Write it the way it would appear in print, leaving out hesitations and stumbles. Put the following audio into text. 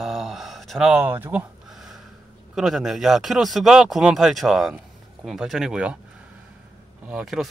전화 와가지고 끊어졌네요. 야, 키로수가 98,000, 98,000이고요. 키로수.